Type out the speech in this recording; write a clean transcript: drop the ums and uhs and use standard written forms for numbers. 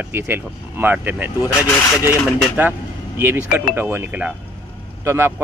है सेल्फ मारते में। दूसरा जो इसका जो ये मंदिर था ये भी इसका टूटा हुआ निकला। तो मैं आपको।